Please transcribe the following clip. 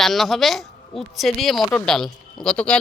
রান্না হবে উচ্ছে দিয়ে মটর ডাল। গতকাল।